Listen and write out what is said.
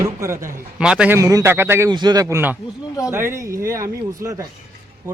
करत आहे. मग आता हे मुरून टाकत आहे की उचलत आहे पुन्हा? नाही, हे आम्ही उचलत आहे.